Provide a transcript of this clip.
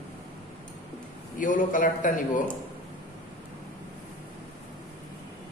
Yellow কালারটা নিব।